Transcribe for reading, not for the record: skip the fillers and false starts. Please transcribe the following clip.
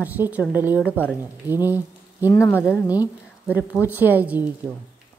മഹർഷി ചുണ്ടലിയോട് പറഞ്ഞു, ഇനി ഇന്നു മുതൽ നീ ഒരു പൂച്ചയായി ജീവിക്കൂ.